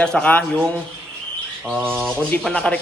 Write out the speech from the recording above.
Saka yung kung di pa.